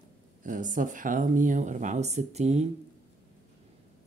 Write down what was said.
صفحة 164.